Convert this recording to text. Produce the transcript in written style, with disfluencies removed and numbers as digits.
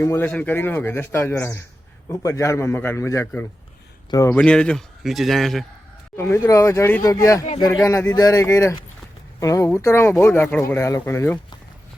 Demolition કરી ન કે દસ્તાવેજ વાળા ઉપર ઝાડમાં મકાન, મજાક કરું. તો બની રહેજો, નીચે જાય છે. તો મિત્રો, હવે ચડી તો ગયા, દરગાહના દીદારે કર્યા, પણ હવે ઉતરવામાં બહુ દાખલો પડે આ લોકોને. જો.